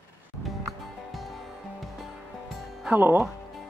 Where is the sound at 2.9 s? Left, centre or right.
Right.